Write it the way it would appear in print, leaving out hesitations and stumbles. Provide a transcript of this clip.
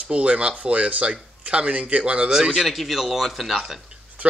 Spool them up for you. So come in and get one of these. So we're going to give you the line for nothing.